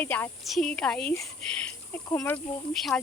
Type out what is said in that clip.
যাচ্ছি গাইস, আমার বোন।